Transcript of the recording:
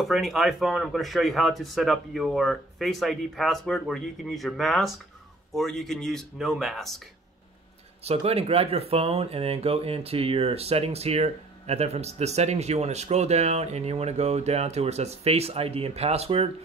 For any iPhone, I'm going to show you how to set up your Face ID password where you can use your mask or you can use no mask. So go ahead and grab your phone and then go into your settings here. And then from the settings, you want to scroll down and you want to go down to where it says Face ID and password.